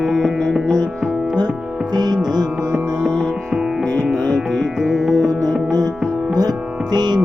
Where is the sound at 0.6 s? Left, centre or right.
Left.